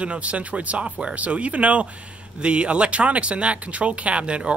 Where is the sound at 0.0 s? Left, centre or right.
Right.